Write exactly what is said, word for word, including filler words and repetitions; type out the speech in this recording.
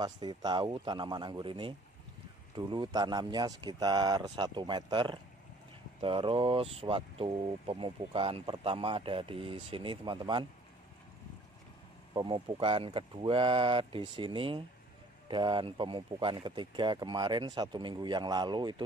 Pasti tahu tanaman anggur ini. Dulu tanamnya sekitar satu meter. Terus waktu pemupukan pertama ada di sini teman-teman. Pemupukan kedua di sini, dan pemupukan ketiga kemarin satu minggu yang lalu itu.